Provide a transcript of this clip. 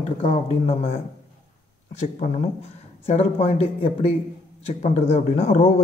இருக்கா அப்படின்னு நம்ம செக் பண்ணணும். சேடல் பாயிண்ட் எப்படி செக் பண்ணுறது அப்படின்னா, ரோ.